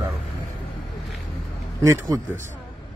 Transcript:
Daarop. Niet goed dus.